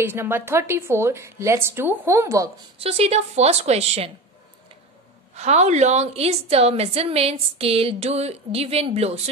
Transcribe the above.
Page number 34. Let's do homework. So see the first question. How long is the measurement scale given below? So